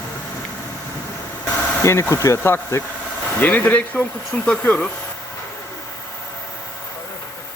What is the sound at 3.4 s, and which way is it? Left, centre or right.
Speech, left.